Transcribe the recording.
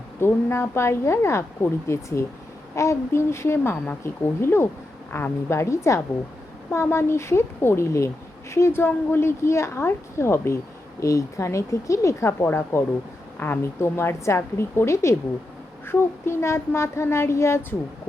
উত্তর না পাইয়া রাগ করিতেছে। একদিন সে মামাকে কহিল, আমি বাড়ি যাব। মামা নিষেধ করিলেন, সে জঙ্গলে গিয়ে আর কি হবে, এইখানে থেকে লেখাপড়া করো, আমি তোমার চাকরি করে দেব। শক্তিনাথ মাথা নাড়িয়া চুপ।